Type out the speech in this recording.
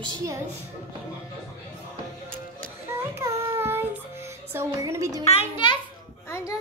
She is. Hi guys. So we're gonna be doing. I'm just.